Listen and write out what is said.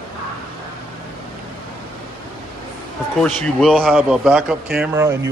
Of course, you will have a backup camera and you